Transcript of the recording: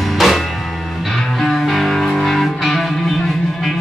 (no speech)